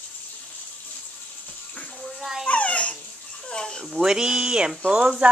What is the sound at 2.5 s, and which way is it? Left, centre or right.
Babbling, left.